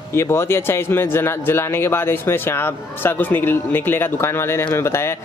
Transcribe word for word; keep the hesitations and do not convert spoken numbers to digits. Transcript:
ये बहुत ही अच्छा है। इसमें जलाने के बाद इसमें सांप सा कुछ निकल, निकलेगा, दुकान वाले ने हमें बताया।